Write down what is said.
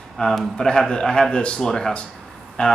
But I have the Slaughterhouse.